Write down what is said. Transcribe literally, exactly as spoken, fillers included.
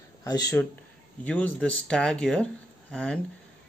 I should use this tag here and.